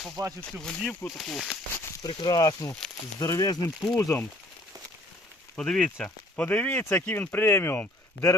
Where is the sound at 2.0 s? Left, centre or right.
Left.